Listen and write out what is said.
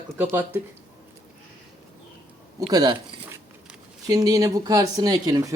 Kapattık. Bu kadar. Şimdi yine bu karşısına ekelim.